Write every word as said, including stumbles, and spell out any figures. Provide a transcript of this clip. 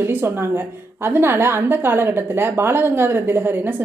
சொல்லி சொன்னாங்க. அதனால அந்த காலகட்டத்தில் பாலகங்காதர திலகர் என்ன.